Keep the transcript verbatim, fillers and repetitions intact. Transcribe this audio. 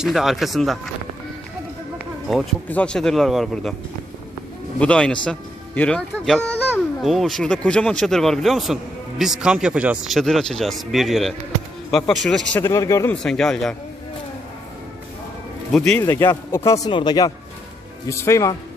Şimdi arkasında. Hadi bir bakalım. Oo, çok güzel çadırlar var burada. Bu da aynısı. Yürü. Gel. Mı? Oo, şurada kocaman çadır var, biliyor musun? Biz kamp yapacağız. Çadır açacağız bir yere. Bak bak, şuradaki çadırları gördün mü sen? Gel gel. Bu değil de gel. O kalsın orada, gel. Yusuf Eymen.